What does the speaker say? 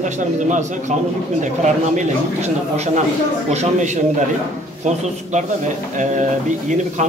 Vatandaşlarımızın maalesef kanun hükmünde kararnameyle yurt dışında boşanma işlemleri konsolosluklarda ve yeni bir kanun.